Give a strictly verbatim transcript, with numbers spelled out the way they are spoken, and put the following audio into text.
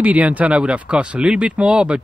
Maybe the antenna would have cost a little bit more, but